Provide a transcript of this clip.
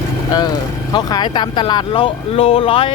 เออ เขาขายตามตลาดโล